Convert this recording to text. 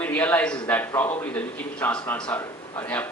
We realize is that probably the leukemic transplants are have